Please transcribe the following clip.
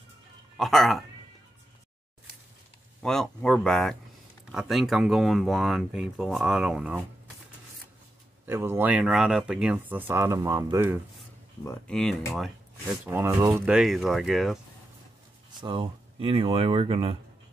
Alright. Well, we're back. I think I'm going blind, people. I don't know. It was laying right up against the side of my booth. But anyway, it's one of those days, I guess. So, anyway, we're gonna